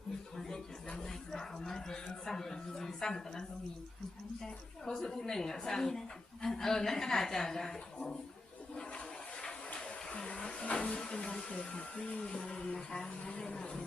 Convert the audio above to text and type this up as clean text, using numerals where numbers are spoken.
จะนั้นให้ก็เอาไม้เอาสั้นกันมีสั้นกว่านั้นก็มี โค้ดสุดที่หนึ่งอ่ะสั้น เออนั่นก็ได้จ้ะได้ ค่ะวันนี้เป็นวันเกิดของพี่มารินนะคะไม่ได้มา